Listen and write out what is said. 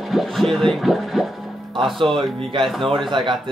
Chilling. Also, if you guys notice, I got